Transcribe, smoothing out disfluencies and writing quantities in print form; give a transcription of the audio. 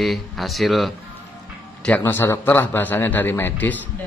Hasil diagnosa dokter lah bahasanya dari medis.